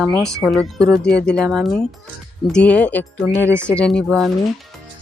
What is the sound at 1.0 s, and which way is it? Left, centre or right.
Speech, left.